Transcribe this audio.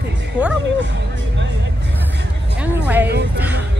Horrible. Anyways.